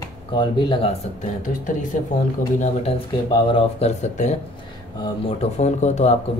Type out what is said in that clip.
Call भी लगा सकते हैं। तो इस तरीके से फ़ोन को बिना बटन्स के पावर ऑफ कर सकते हैं मोटो फ़ोन को। तो आपको।